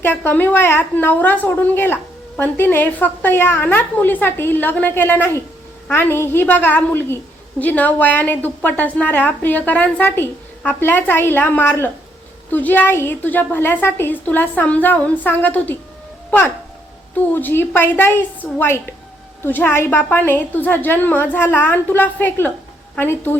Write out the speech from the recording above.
इतक्या कमी वयात नवरा सोडून गेला, पण तिने फक्त या अनाथ मुलीसाठी लग्न केलं नाही. आणि ही बघा मुलगी, जिनं वयाने दुप्पट असणाऱ्या प्रियकरांसाठी आपल्याच आईला मारलं. तुझी आई तुझ्या भल्यासाठीच तुला समजावून सांगत होती, पण तुझी पैदाईस वाईट. तुझ्या आईबापाने तुझा जन्म झाला आणि तुला फेकलं आणि तू.